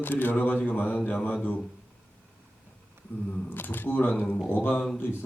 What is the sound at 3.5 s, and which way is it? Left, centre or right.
A man's voice, left.